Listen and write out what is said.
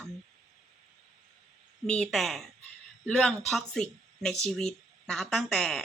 มีแต่ เรื่อง toxic ในชีวิตนะตั้งแต่